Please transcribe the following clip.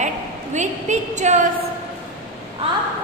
With pictures. आप।